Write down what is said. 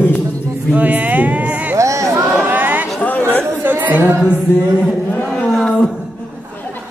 Oh yeah. Ouais. Hello.